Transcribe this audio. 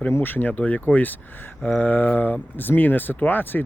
Примушення до якоїсь зміни ситуації.